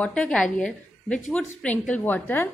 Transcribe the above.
Water carrier which would sprinkle water.